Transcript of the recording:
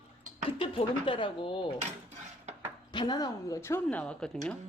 그때 보름달하고 바나나 우유가 처음 나왔거든요.